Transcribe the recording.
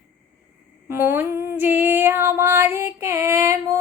মন যে আমার কেমন।